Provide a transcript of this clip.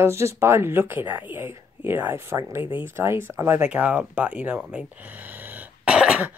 Just by looking at you, you know, frankly, these days. I know they can't, but you know what I mean.